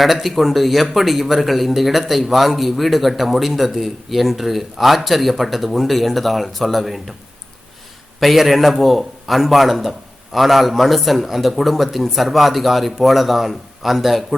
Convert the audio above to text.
நடத்தி கொண்டு எப்படி இவர்கள் இந்த இடத்தை வாங்கி வீடு கட்ட முடிந்தது என்று ஆச்சரியப்பட்டது உண்டு என்றுதான் சொல்ல வேண்டும். பெயர் என்னவோ அன்பானந்தம், ஆனால் மனுஷன் அந்த குடும்பத்தின் சர்வாதிகாரி போலதான் அந்த.